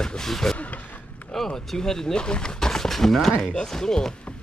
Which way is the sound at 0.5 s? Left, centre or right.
Left.